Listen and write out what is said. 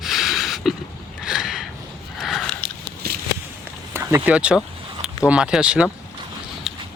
দেখতে পাচ্ছ, তো মাঠে আসছিলাম।